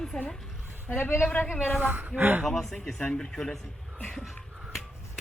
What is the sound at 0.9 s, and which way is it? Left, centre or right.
Speech, left.